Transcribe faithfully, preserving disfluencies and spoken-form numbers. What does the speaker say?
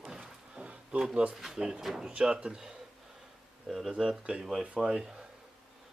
Тут у нас стоїть выключатель, е, розетка і Wi-Fi.